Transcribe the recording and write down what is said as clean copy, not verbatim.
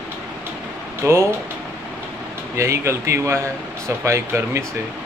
तो यही गलती हुआ है सफाई कर्मी से।